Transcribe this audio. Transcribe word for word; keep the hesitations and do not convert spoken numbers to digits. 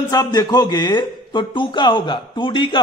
आप देखोगे तो टू का होगा, टू डी का।